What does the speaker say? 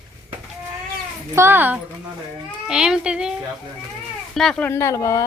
పో. ఏమిటిది? ఇందాకలు ఉండాలి బావా.